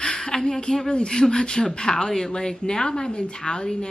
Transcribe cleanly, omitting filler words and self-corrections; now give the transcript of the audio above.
I mean, I can't really do much about it. Like, now my mentality